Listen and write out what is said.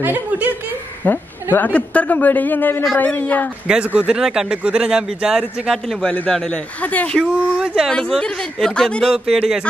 ഇത്രക്കും പേടി. ഈ എങ്ങനെ പിന്നെ ഡ്രൈവ് ചെയ്യാ? ഗൈസ്, കുതിരനെ കണ്ട് കുതിര ഞാൻ വിചാരിച്ച കാട്ടിലും വലുതാണ് അല്ലേ? ഹ്യൂജ് ആണ്. എനിക്ക് എന്തോ പേടി ഗൈസ്.